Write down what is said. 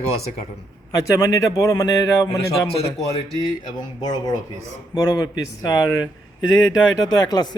আছে কার্টুন। আচ্ছা, মানে এটা বড়, মানে এটা মানে দাম কোয়ালিটি এবং বড় বড় পিস। বড় বড় পিস। আর এই যে এটা তো এক ক্লাস।